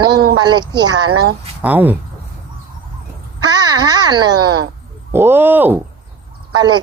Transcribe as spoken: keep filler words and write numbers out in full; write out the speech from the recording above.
หนึ่งบ้านเลขที่ห้าหนึ่ง เอ้า ห้าห้าหนึ่ง โอ้ บ้านเลข